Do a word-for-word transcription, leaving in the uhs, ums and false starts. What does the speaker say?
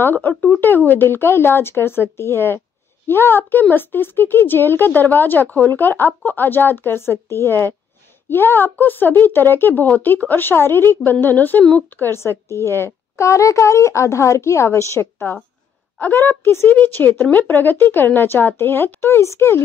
और टूटे हुए दिल का इलाज कर सकती है। यह आपके मस्तिष्क की जेल का दरवाजा खोलकर आपको आजाद कर सकती है। यह आपको सभी तरह के भौतिक और शारीरिक बंधनों से मुक्त कर सकती है। कार्यकारी आधार की आवश्यकता। अगर आप किसी भी क्षेत्र में प्रगति करना चाहते हैं तो इसके लिए।